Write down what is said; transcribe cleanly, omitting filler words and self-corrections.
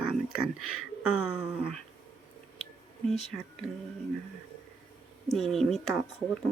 เหมือนกัน ไม่ชัดเลยนะคะ นี่มีต่อโค้ดตรง